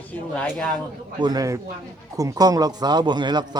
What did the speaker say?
สิ่งหลายอย่าง บุญให้คุ้มครองรักษา บุญให้รักษา